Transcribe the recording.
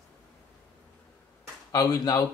I will now